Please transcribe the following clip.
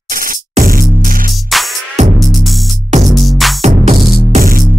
(no speech)